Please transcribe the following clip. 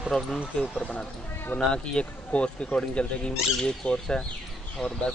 Problem के ऊपर बनाते हैं, वो ना कि एक कोर्स के अकॉर्डिंग चलते हैं कि मुझे ये कोर्स है और बस।